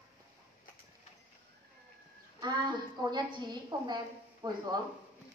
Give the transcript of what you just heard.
À, cô nhất trí, không em ngồi xuống.